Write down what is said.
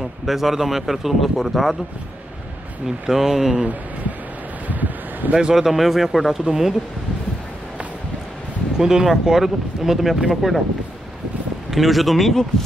10 horas da manhã eu quero todo mundo acordado. Então, 10 horas da manhã eu venho acordar todo mundo. Quando eu não acordo, eu mando minha prima acordar. Que nem hoje é domingo.